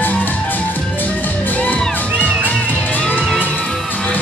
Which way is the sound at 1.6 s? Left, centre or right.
Left.